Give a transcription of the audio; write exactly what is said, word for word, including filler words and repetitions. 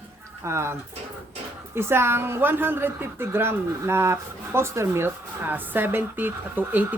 Um, isang one hundred fifty gram na poster milk, ah, seventy to eighty.